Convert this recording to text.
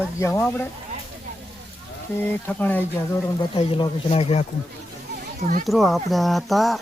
ગયા હો આપણે એ ઠકાણે આવી ગયા. જો તમને બતાવી લોકેશન આખે આખું. તો મિત્રો, આપણે હતા.